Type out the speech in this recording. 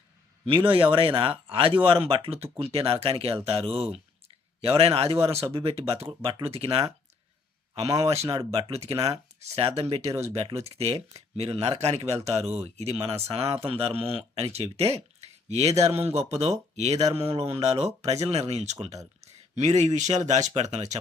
మీలో ఎవరైనా ఆదివారం బట్టలు ఉతుక్కుంటే నరకానికి వెళ్తారు. ఎవరైనా ఆదివారం సబ్బు పెట్టి బట్టలు ఉతికినా, అమావాస్య నాడు బట్టలు ఉతికినా, శ్రాద్ధం పెట్టే రోజు బట్టలు ఉతికితే మీరు నరకానికి వెళ్తారు. ఇది మన సనాతన ధర్మం అని చెబితే ఏ ధర్మం గొప్పదో, ఏ ధర్మంలో ఉండాలో ప్రజలు నిర్ణయించుకుంటారు. మీరు ఈ విషయాలు దాచిపెడుతున్నారు.